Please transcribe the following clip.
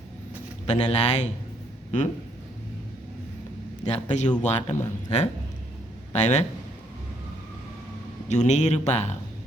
เป็นอะไร หืม อยากไปอยู่วัดนะมั้งฮะ ไปไหม อยู่นี่หรือเปล่า?